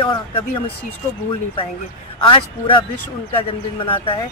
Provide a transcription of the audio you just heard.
और कभी हम इस चीज़ को भूल नहीं पाएंगे। आज पूरा विश्व उनका जन्मदिन मनाता है।